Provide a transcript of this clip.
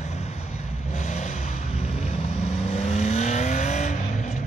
(no speech)